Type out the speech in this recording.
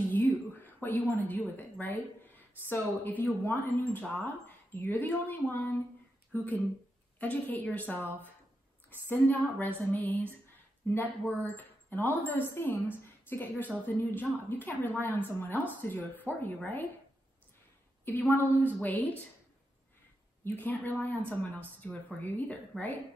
You, what you want to do with it, right? So if you want a new job, you're the only one who can educate yourself, send out resumes, network, and all of those things to get yourself a new job. You can't rely on someone else to do it for you, right? If you want to lose weight, you can't rely on someone else to do it for you either, right?